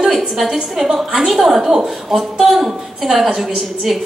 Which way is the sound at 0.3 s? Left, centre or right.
Centre.